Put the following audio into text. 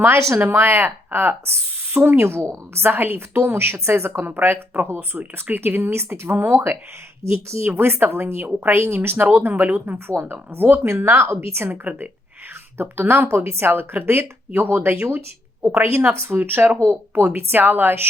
Майже немає сумніву взагалі в тому, що цей законопроект проголосують, оскільки він містить вимоги, які виставлені Україні Міжнародним валютним фондом в обмін на обіцяний кредит. Тобто нам пообіцяли кредит, його дають. Україна, в свою чергу, пообіцяла,